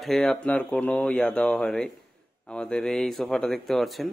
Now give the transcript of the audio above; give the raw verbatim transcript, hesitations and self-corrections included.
আপনার কোনো ইয়া দেওয়া হয়নি। আমাদের এই সোফাটা দেখতে পাচ্ছেন।